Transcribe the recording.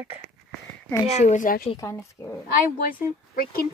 And she was actually kind of scared. I wasn't freaking.